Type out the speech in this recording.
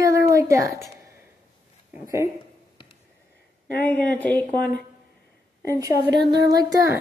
Together like that. Okay. Now you're going to take one and shove it in there like that.